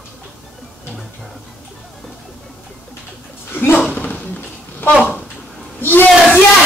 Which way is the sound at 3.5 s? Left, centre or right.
Left.